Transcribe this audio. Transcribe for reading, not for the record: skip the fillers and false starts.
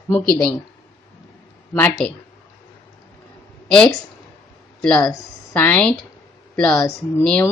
મૂકી દઈએ. માટે x plus 60 plus 90.